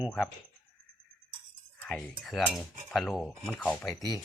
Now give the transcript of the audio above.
ครับ ให้เครื่องพะโล้มันเข้าไปติ